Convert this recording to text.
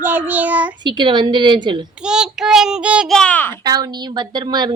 சீக்கிரம் வந்துடுன்னு சொல்லு. அத்தாவும் நீயும் பத்திரமா இருங்க.